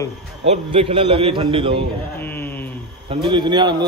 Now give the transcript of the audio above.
और देखने लग रही ठंडी तो। ठंडी तो इतनी।